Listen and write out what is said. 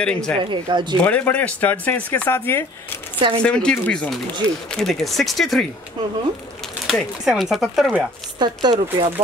Earrings हैं, बड़े बड़े स्टड्स हैं इसके साथ। ये 70 रुपीज ओनली। जी। ये देखिए 63, 7, 77 रुपया। 77 रुपया।